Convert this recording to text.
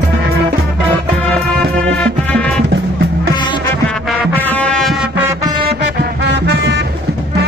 (no speech)